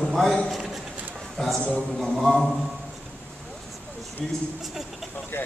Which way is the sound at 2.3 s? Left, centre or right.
Centre.